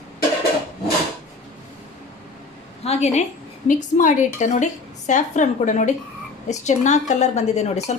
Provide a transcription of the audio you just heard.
ಹಾಗೆಯೇ ಮಿಕ್ಸ್ ಮಾಡಿಟ್ಟ ನೋಡಿ ಸ್ಯಾಫ್ರನ್ ಕೂಡ ನೋಡಿ ಎಷ್ಟು ಚೆನ್ನಾಗಿ ಕಲರ್ ಬಂದಿದೆ ನೋಡಿ. ಸ್ವಲ್ಪ.